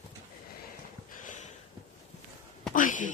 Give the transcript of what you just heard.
Ay.